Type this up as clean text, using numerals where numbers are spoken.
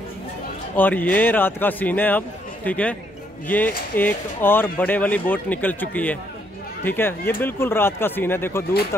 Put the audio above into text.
और ये रात का सीन है अब, ठीक है। ये एक और बड़े वाली बोट निकल चुकी है, ठीक है। ये बिल्कुल रात का सीन है, देखो दूर तक।